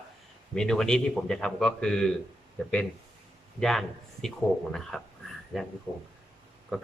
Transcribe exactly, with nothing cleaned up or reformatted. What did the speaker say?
เมนูวันนี้ที่ผมจะทำก็คือจะเป็น ย่างซี่โครงนะครับย่างซี่โครง ก็